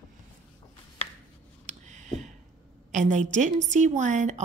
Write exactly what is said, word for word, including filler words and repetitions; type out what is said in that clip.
And they didn't see one.